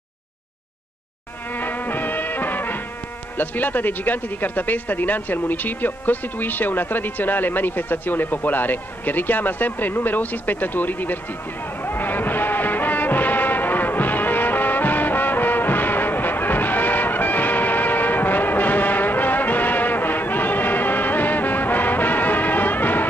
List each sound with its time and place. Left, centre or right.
1.5 s music: left
3.3 s speech: left
11.8 s music: left